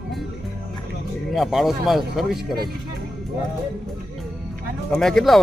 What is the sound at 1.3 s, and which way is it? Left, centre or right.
Speech, centre.